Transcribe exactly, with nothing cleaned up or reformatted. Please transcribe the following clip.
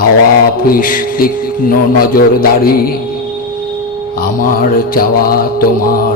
হাওয়া অফিস তীক্ষ্ণ নজরদারি, আমার চাওয়া তোমার।